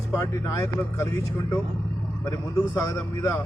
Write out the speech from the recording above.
Party నాయకులకు కలిగించుకుంటూ మరి ముందుకు సాగడం మీద.